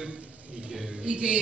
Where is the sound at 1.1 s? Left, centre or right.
Right.